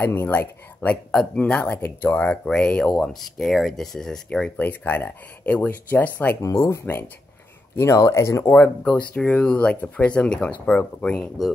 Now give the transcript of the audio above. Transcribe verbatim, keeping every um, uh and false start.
I mean, like, like uh, not like a dark gray, oh, I'm scared, this is a scary place kind of. It was just like movement. You know, as an orb goes through, like the prism becomes purple, green, blue.